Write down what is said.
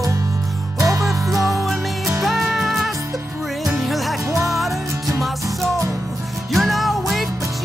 Overflowing me past the brim. You're like water to my soul. You're not weak, but